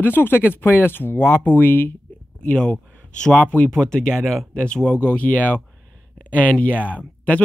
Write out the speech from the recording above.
This looks like it's pretty sloppily put together, this logo here. And yeah, that's